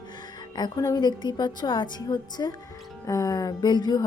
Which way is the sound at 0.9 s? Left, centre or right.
Left.